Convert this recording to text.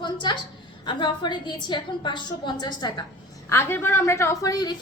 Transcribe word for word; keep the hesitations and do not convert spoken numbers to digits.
পঞ্চাশ, আমরা অফারে দিয়েছি এখন পাঁচশো পঞ্চাশ টাকা। আগের বার আমরা এটা অফারেই রেখে।